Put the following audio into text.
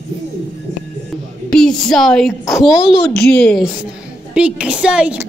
Psychologist.